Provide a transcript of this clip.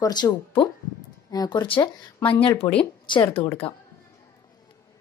കുറച്ച് ഉപ്പും കുറച്ച് മഞ്ഞൾപ്പൊടിയും ചേർത്ത് കൊടുക്കാം.